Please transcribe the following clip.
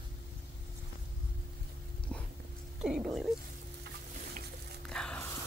Can you believe it?